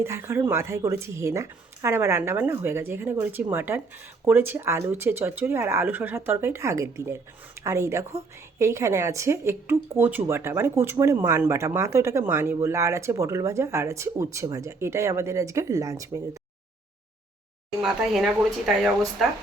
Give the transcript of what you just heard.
তার কারণ মাথায় করেছি হেনা, আর আমার রান্নাবান্না হয়ে গেছে। এখানে করেছি মাটন, করেছি আলু উচ্ছে চচ্চড়ি, আর আলু শশার তরকারিটা আগের দিনের। আর এই দেখো এইখানে আছে একটু কচু বাটা, মানে কচু মানে মান বাটা, মা তো এটাকে মানই বললো। আর আছে পটল ভাজা, আর আছে উচ্ছে ভাজা। এটাই আমাদের আজকের লাঞ্চ মেনু। মাথায় হেনা করেছি তাই অবস্থা।